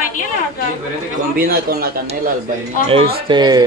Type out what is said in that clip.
Vainilla acá. Combina con la canela el vainilla.